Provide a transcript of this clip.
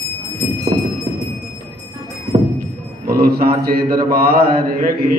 बोलो सांचे दरबार की।